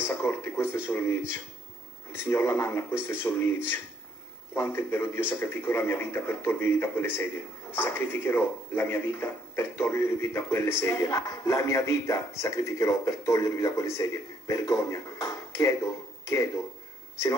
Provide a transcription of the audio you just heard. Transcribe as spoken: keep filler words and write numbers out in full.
Corte, questo è solo l'inizio. Signor Lamanna, questo è solo l'inizio. Quanto è vero Dio, sacrificherò la mia vita per togliervi da quelle sedie. Sacrificherò la mia vita per togliervi da quelle sedie. La mia vita sacrificherò per togliervi da quelle sedie. Vergogna. Chiedo, chiedo, se non